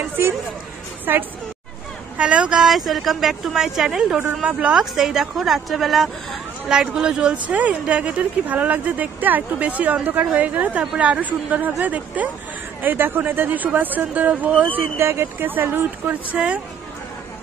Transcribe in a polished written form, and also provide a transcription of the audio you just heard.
Side. Hello guys, welcome back to my channel Dodorma blogs. এই দেখো রাত্রেবেলা লাইটগুলো জ্বলছে ইন্ডিয়া গেটের, কি ভালো লাগছে দেখতে। আর একটু বেশি অন্ধকার হয়ে গেলে তারপরে আরো সুন্দর হবে দেখতে। এই দেখো নেতাজি সুভাষচন্দ্র বোস ইন্ডিয়া গেটকে স্যালুট করছে।